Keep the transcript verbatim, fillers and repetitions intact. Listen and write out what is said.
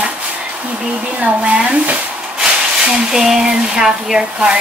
Ni Baby Noem. And then, we have your card.